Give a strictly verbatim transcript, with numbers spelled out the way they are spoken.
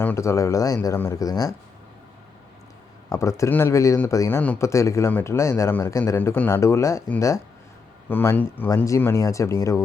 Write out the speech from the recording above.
Kilometre தொலைவில் தான் இந்த இடம் இருக்குதுங்க. அப்புறம் திருநெல்வேலியிலேருந்து பார்த்திங்கன்னா முப்பத்தேழு கிலோமீட்டரில் இந்த இடம் இருக்குது. இந்த ரெண்டுக்கும் நடுவில் இந்த மஞ் வஞ்சி மணியாச்சி அப்படிங்கிற.